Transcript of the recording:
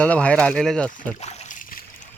बाहेर आलेलेच असतात.